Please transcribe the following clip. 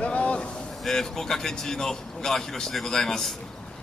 福岡県知事の小川博でございます。